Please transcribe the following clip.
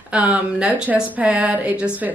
No chest pad. It just fits.